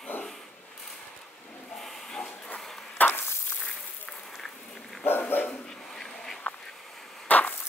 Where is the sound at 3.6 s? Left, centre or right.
Centre.